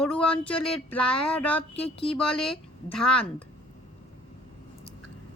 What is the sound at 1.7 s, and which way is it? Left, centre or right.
Speech, centre.